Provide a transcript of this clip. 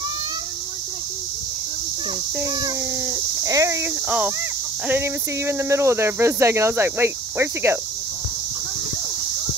There's Jaden. Ari. Oh, I didn't even see you in the middle of there for a second. I was like, wait, where'd she go?